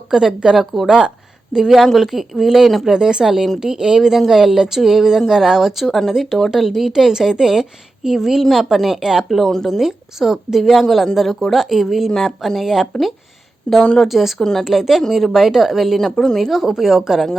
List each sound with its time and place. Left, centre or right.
0.1 s a woman's voice: centre
2.9 s a woman's voice: centre
9.3 s a woman's voice: centre
12.6 s a woman's voice: centre
12.9 s speech: centre
13.7 s speech: left
14.1 s a woman's voice: centre
16.0 s speech: centre
16.5 s a woman's voice: centre